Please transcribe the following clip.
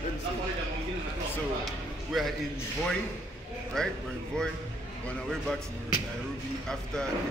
So we are in Voi, right? We're in Voi. We're on our way back to Nairobi after.